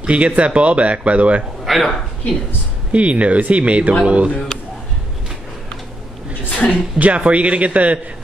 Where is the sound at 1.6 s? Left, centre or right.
Centre.